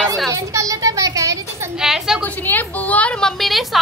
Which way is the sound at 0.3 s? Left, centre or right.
Right.